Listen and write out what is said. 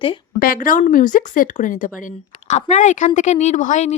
Background music set করে নিতে পারেন। আপনারা এখান থেকে নির্ভয়ে।